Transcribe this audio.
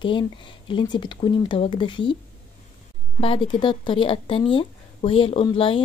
اللي انت بتكوني متواجدة فيه. بعد كده الطريقة التانية وهي الاونلاين.